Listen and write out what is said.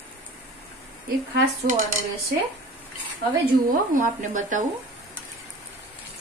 એ ખાસ જોવાનું રહેશે. હવે જુઓ, હું આપને બતાવું.